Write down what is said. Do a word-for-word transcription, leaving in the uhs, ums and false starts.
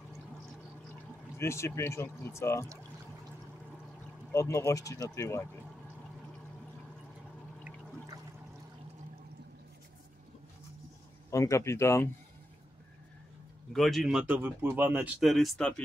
dwieście pięćdziesiąt kuca od nowości na tej łajbie. Pan kapitan. Godzin ma to wypływane czterysta pięćdziesiąt.